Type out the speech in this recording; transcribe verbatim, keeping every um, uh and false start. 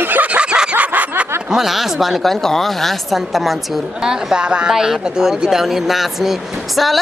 मलाई हाँस भनेको होइन, हाँस्छन् त मान्छेहरू। बाबा आमा त दोहोरी गीत आउने नाच्ने।